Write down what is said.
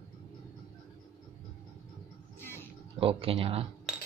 Oke, nyala.